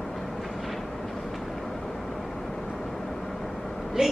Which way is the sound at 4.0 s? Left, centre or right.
Centre.